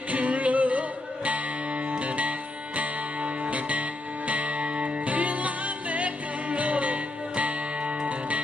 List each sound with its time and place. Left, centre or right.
0.1 s music: right